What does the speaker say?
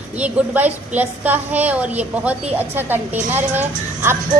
ये good vibes plus का है और ये बहुत ही अच्छा कंटेनर है। आपको।